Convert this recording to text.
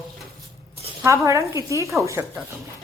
हा भडंग कितीही खाऊ शकता तुम्ही.